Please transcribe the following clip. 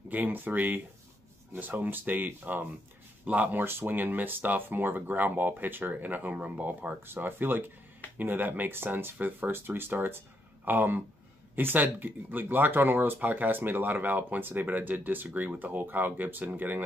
Game 3 in his home state, a lot more swing and miss stuff, more of a ground ball pitcher in a home run ballpark. So I feel like, you know, that makes sense for the first 3 starts. He said, like, Locked On Orioles podcast made a lot of valid points today, but I did disagree with the whole Kyle Gibson getting